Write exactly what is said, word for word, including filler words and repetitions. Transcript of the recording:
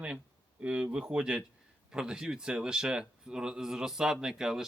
Виходять, продаються лише з розсадника, лише.